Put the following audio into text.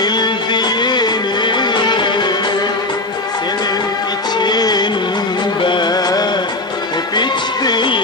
Bildiğini senin için ben hep içtim.